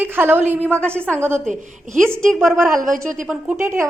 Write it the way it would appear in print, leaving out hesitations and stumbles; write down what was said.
हलवली, मी मगाशी सांगत होते, ही स्टिक बरोबर हलवायची होती, पण कुठे ठेवा.